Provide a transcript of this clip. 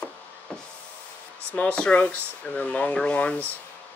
Small strokes and then longer ones.